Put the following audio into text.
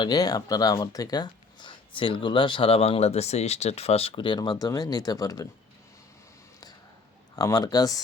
লাগে আপনারা আমার থেকে সিলগুলা সারা বাংলাদেশে stayed fast courier মাধ্যমে নিতে পারবেন। আমার কাছ।